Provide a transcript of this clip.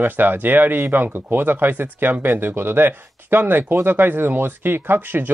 ました。JRE バンク口座開設キャンペーンということで、期間内口座開設を申し付け、各種